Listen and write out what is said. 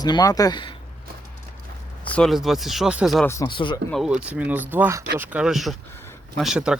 Знімати. Соліс 26, зараз у нас уже на вулиці мінус 2, тож кажуть, що наші трактори.